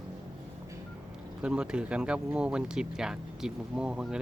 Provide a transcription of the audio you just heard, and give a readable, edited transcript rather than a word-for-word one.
เพิ่นบ่ถือกันกับบักโมเพิ่นคิดอยากกินบักโมเพิ่นก็